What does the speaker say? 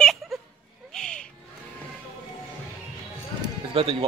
It's better you.